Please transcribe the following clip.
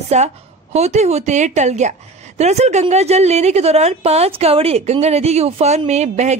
होते होते टल गया। दरअसल गंगा जल लेने के दौरान 5 कांवड़िए गंगा नदी के उफान में बह।